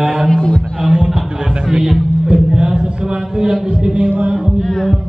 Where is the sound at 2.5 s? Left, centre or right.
Right.